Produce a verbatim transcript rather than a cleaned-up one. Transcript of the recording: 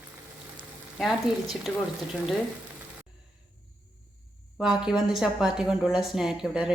ഞാൻ തിരിച്ചിട്ട് കൊടുത്തിട്ടുണ്ട്. ബാക്കി വന്ന് ചപ്പാത്തി കൊണ്ടുള്ള സ്നാക്ക് ഇവിടെ.